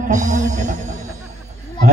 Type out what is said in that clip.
कमाल के बा।